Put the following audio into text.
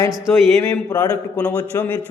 పాయింట్స్తో ఏమేమి ప్రోడక్ట్ కొనవచ్చో మీరు.